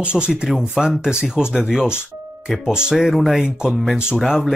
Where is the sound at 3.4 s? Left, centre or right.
Centre.